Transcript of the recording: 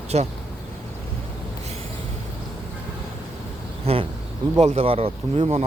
আচ্ছা, হ্যাঁ, তুমি বলতে পারো, তুমি মনে।